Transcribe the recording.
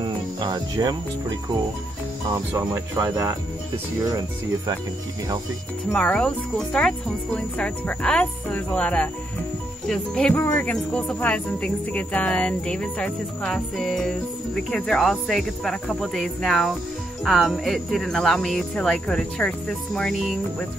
Gym was pretty cool. So I might try that this year and see if that can keep me healthy. Tomorrow, school starts, homeschooling starts for us. So there's a lot of just paperwork and school supplies and things to get done. David starts his classes. The kids are all sick. It's been a couple days now. It didn't allow me to like go to church this morning, which